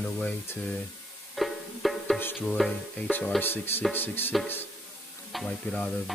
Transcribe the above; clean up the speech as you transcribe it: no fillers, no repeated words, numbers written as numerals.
A way to destroy HR 6666, wipe it out of